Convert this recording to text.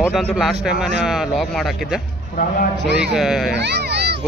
ಅವ್ರದಂತೂ last time ನಾನು log ಮಾಡಿ ಹಾಕಿದ್ದೆ. ಸೊ ಈಗ.